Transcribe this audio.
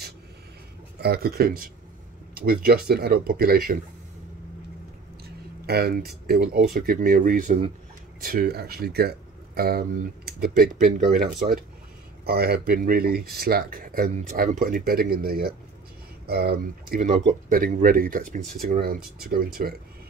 cocoons with just an adult population. And it will also give me a reason to actually get the big bin going outside. I have been really slack and I haven't put any bedding in there yet, even though I've got bedding ready that's been sitting around to go into it.